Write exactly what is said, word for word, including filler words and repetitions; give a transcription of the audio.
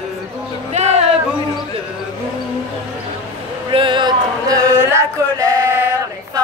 Debout, debout, debout, le temps de la colère, les